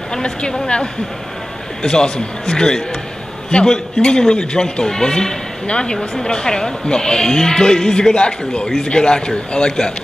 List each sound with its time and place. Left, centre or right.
0.1 s speech: left
1.8 s speech: left
5.7 s speech: left